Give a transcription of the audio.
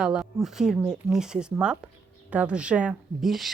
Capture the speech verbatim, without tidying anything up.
У фільмі «Місіс Мап» та вже більше.